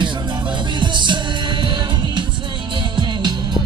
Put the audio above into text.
Forever be the same.